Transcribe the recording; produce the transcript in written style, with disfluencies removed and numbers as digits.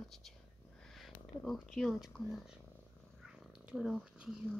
Тарахтелочка наша. Тарахтелочка.